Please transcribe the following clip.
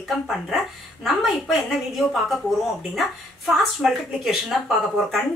Welcome பண்றேன். நம்ம இப்போ என்ன வீடியோ பார்க்க போறோம் அப்படின்னா ஃபாஸ்ட் மல்டிப்ளிகேஷன் தான் பார்க்க போறோம்.